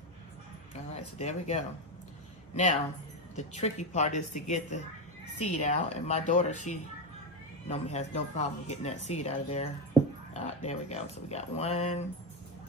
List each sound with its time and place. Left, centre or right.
0.9 s speech: centre